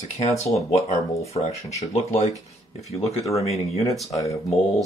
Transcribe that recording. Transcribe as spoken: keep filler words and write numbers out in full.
To cancel and what our mole fraction should look like. If you look at the remaining units, I have moles.